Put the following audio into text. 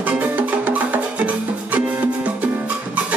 (no speech)